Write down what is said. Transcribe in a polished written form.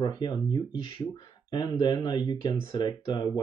Here, new issue, and then you can select what